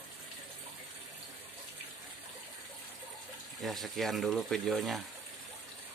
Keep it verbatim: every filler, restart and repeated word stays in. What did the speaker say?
Ya, sekian dulu videonya.